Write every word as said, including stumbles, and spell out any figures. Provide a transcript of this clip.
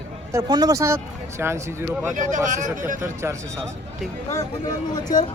तर phone number सांगा. शहाऐंशी झिरो पाच पाचशे सत्याहत्तर चारशे सहासष्ट. ठीक.